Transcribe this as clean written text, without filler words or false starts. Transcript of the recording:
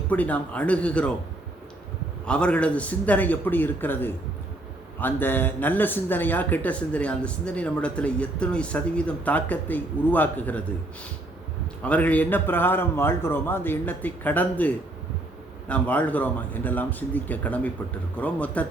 எப்படி நாம் அணுகுகிறோம், அவர்களது சிந்தனை எப்படி இருக்கிறது, அந்த நல்ல சிந்தனையா கெட்ட சிந்தனையா, அந்த சிந்தனை நம்மிடத்தில் எத்தனை சதவீதம் தாக்கத்தை உருவாக்குகிறது, அவர்கள் என்ன பிரகாரம் வாழ்கிறோமா, அந்த எண்ணத்தை கடந்து நாம் வாழ்கிறோமா என்றெல்லாம் சிந்திக்க கடமைப்பட்டிருக்கிறோம். மொத்த.